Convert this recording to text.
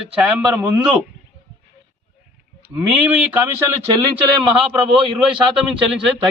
Chamber ముందు మేము ఈ కమిషన్లు చెల్లించలేం మహాప్రభు, 20% మేము చెల్లించలేదు.